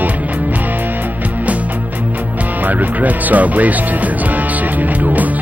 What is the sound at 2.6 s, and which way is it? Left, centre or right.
Music, right.